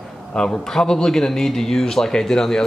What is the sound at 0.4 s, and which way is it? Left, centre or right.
A man's voice, centre.